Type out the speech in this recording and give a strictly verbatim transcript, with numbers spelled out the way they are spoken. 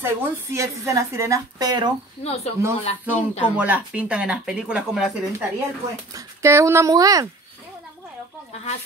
Según sí existen las sirenas, pero no no son como las pintan. son Como las pintan en las películas, como la sirenita Ariel, pues. ¿Que es una mujer? ¿Es una mujer o cómo? Ajá.